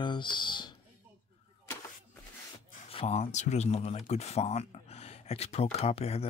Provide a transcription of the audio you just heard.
Fonts. Who doesn't love a good font? X Pro copy. I have that.